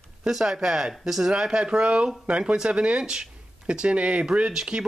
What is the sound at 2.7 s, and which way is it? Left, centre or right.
Speech, right.